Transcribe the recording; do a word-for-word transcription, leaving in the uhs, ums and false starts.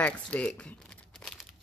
Stick.